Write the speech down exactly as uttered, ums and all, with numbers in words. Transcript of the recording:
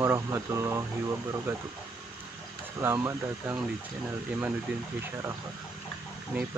Warahmatullahi wabarakatuh. Selamat datang di channel Imanuddin Syarafa. Ini.